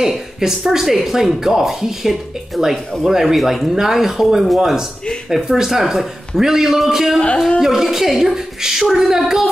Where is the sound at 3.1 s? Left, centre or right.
Centre.